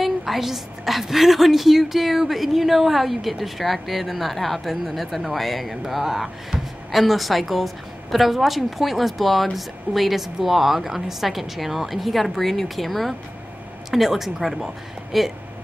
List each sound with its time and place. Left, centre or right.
0.0 s a woman's voice: centre